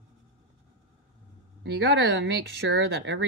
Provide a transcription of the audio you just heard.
And you gotta make sure that every